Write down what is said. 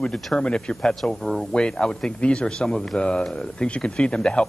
Would determine if your pet's overweight, I would think these are some of the things you can feed them to help.